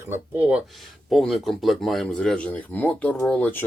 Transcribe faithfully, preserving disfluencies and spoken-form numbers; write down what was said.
Напова. Повний комплект маємо заряджених моторолочок.